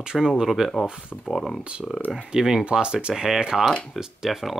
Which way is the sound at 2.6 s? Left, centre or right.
Right.